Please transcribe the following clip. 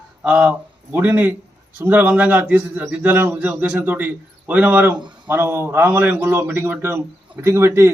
ఆ గుడిని సుందరవందంగా తీర్చిదిద్దాలనే ఉద్దేశంతో పోయిన వారం మనం రామాలయం గుడిలో మీటింగ్ పెట్టి.